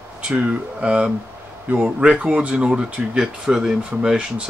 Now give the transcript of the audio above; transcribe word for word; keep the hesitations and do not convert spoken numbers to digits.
to um, your records in order to get further information.